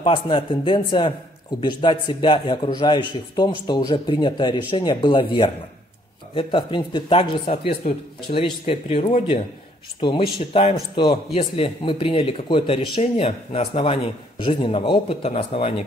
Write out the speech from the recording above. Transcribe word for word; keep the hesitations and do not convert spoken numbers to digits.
Опасная тенденция убеждать себя и окружающих в том, что уже принятое решение было верно. Это, в принципе, также соответствует человеческой природе, что мы считаем, что если мы приняли какое-то решение на основании жизненного опыта, на основании